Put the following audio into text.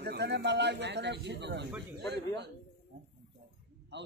जितने मलाई उतने ठीक रही। भैया।